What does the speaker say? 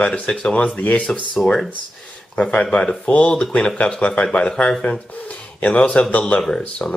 By the Six of Wands, the Ace of Swords, clarified by the Fool, the Queen of Cups, clarified by the Hierophant, and we also have the Lovers on the